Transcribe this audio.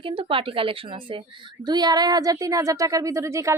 কিন্তু party collection আছে। 2-2.5 হাজার 3,000 টাকার ভিতরে যে।